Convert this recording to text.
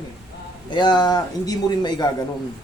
Kaya hindi mo rin maigaganon.